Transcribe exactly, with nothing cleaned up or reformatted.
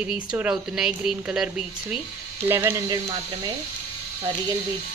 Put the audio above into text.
Restore అవుతున్నాయి green colour బీడ్స్వి. Eleven hundred మాత్రమే real beads.